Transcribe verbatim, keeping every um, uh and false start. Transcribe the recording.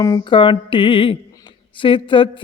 காட்டி சித்தத்தில்.